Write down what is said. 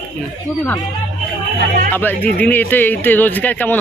খুবই ভালো। আবার দিনে এতে রোজগার কেমন?